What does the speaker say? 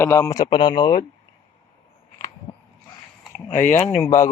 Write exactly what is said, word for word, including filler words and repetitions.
Salamat sa panonood. Ayan, yung bago.